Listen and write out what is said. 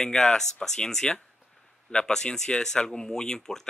Tengas paciencia. La paciencia es algo muy importante.